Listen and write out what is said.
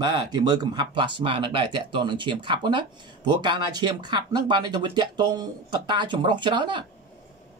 បាទ គេមើលកំហាប់ plasma នឹងដែរ តាក់ទងនឹងឈាមខាប់ណា ព្រោះកាលណាឈាមខាប់ហ្នឹង បានន័យថាវាតាក់ទងកត្តាចម្រុះច្រើនណា។